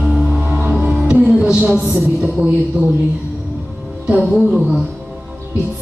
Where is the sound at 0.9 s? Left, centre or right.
Centre.